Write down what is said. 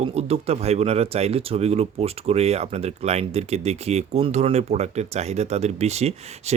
এবং উদ্যোক্তা ভাই বোনেরা চাইলে ছবিগুলো পোস্ট করে আপনাদের ক্লায়েন্টদেরকে দেখিয়ে কোন ধরনের প্রোডাক্টের চাহিদা তাদের বেশি।